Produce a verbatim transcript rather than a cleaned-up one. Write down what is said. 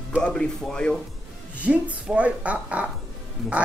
Goblin Foil, Jinx Foil, A A.